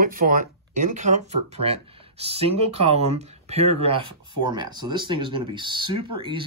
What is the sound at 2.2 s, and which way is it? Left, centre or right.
Speech, centre.